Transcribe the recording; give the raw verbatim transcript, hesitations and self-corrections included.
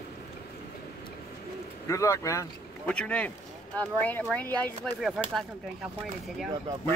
Good luck, man. What's your name? Uh, Miranda, Miranda, I just wait for your first last name in California to sit down.